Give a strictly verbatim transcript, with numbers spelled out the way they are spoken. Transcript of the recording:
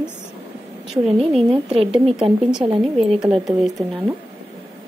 చూడండి, నేను థ్రెడ్ మీకు కనిపించాలని వేరే కలర్తో వేస్తున్నాను.